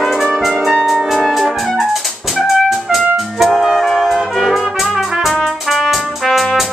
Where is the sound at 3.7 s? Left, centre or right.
Centre.